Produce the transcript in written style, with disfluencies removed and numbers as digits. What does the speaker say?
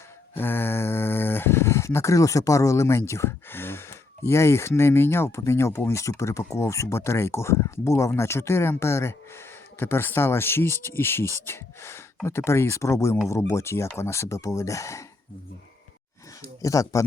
Накрилося пару елементів. Я їх не міняв, поміняв повністю, перепакував всю батарейку. Була вона 4 ампери, тепер стала 6,6. Ну, тепер її спробуємо в роботі, як вона себе поведе. І так, пане.